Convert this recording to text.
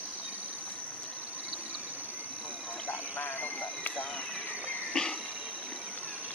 ដាក់ណានោះដាក់ចា។